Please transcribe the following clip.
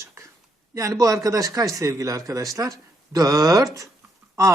Yani bu arkadaş kaç sevgili arkadaşlar? 4.